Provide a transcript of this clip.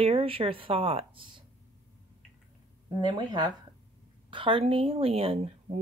Clears your thoughts. And then we have carnelian.